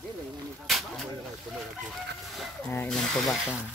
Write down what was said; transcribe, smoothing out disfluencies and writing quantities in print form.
Ah, ilang tuba to ah.